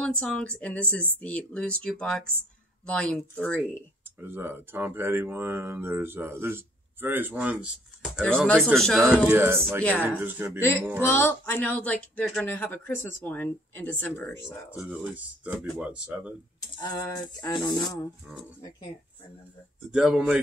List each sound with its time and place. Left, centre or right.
0.2 s speech: centre
4.2 s speech: centre
9.0 s speech: centre
11.0 s speech: centre
14.8 s speech: centre
16.5 s speech: centre
18.3 s speech: centre
19.9 s speech: centre